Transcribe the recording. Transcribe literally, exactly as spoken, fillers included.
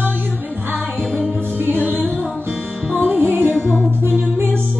You've been high when you're feeling low. Only hate the road when you're missing.